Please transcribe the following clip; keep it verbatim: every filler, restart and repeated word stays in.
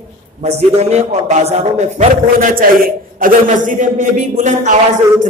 मस्जिदों में और बाजारों में फर्क होना चाहिए। अगर मस्जिद में भी बुलंद आवाजें उठ।